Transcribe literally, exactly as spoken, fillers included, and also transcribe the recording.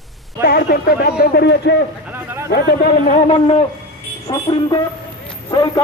প্রত্যাহার করতে বাধ্য করিয়েছে। গতকাল মহামান্য সুপ্রিম কোর্ট সেই।